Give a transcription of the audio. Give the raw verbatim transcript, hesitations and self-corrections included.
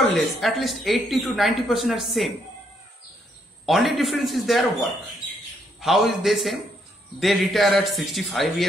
Or less, at least eighty to ninety percent are same. Only difference is their work. How is they same? They retire at sixty-five years.